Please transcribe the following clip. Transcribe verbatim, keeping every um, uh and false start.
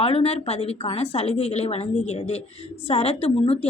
ஆளுநர் பதவிக்கான சலுகைகளை வழங்குகிறது. சரத்து முந்நூற்றி.